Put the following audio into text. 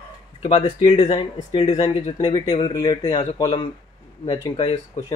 इसके बाद steel design के जितने भी टेबल रिलेटेड यहाँ से कॉलम मैचिंग का ये क्वेश्चन।